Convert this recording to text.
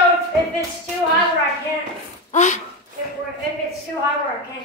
If it's too high where I can't. If it's too high where I can't.